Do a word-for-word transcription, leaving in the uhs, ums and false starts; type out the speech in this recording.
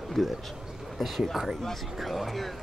Look at that shit. That shit crazy, cuz.